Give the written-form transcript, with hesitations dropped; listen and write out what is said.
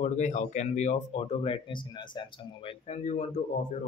Guys, how can we off auto brightness in our Samsung mobile? When you want to off your